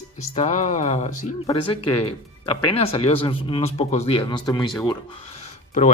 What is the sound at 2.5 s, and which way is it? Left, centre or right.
Speech, centre.